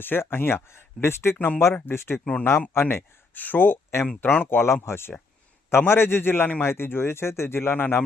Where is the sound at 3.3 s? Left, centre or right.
Left.